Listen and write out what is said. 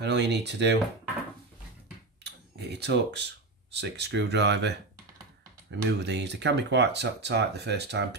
And all you need to do, get your Torx 6 screwdriver, remove these. They can be quite tight the first time,